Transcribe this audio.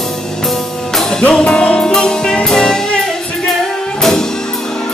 I don't want no fancy girl.